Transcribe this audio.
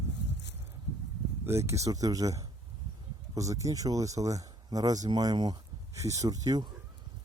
Деякі сорти вже позакінчувалися, але наразі маємо 6 сортів.